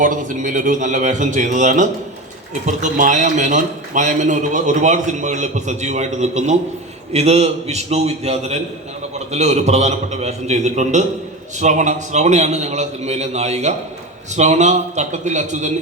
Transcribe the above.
എന്ന സിനിമയിലൊരു നല്ല വേഷം ചെയ്തതാണ്. ഇപ്പുറത്ത് മായ മേനോൻ ഒരുപാട് സിനിമകളിൽ ഇപ്പോൾ സജീവമായിട്ട് നിൽക്കുന്നു. ഇത് വിഷ്ണു വിദ്യാധരൻ ഞങ്ങളുടെ പടത്തിൽ ഒരു പ്രധാനപ്പെട്ട വേഷം ചെയ്തിട്ടുണ്ട്. ശ്രവണയാണ് ഞങ്ങളുടെ സിനിമയിലെ നായിക. ശ്രവണ തട്ടത്തിൽ അച്യുതൻ.